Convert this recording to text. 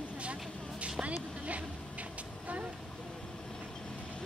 Ani tu teléfono.